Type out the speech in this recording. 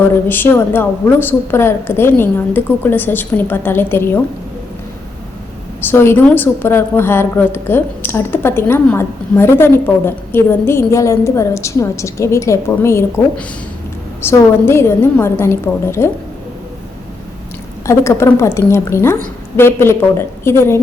ஒரு விஷயம் வந்து அவ்வளோ சூப்பராக இருக்குது. நீங்கள் வந்து கூகுளில் சர்ச் பண்ணி பார்த்தாலே தெரியும். ஸோ இதுவும் சூப்பராக இருக்கும் ஹேர் க்ரோத்துக்கு. அடுத்து பார்த்திங்கன்னா மருதாணி பவுடர். இது வந்து இந்தியாவிலேருந்து வர வச்சு நான் வச்சுருக்கேன், வீட்டில் எப்போவுமே இருக்கும். ஸோ வந்து இது வந்து மருதாணி பவுடரு. அதுக்கப்புறம் பார்த்திங்க அப்படின்னா வேப்பிலை பவுடர். இது.